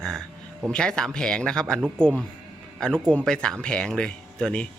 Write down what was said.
ผมใช้ 3 แผงนะครับ อนุกรมไป 3 แผงเลยตัวนี้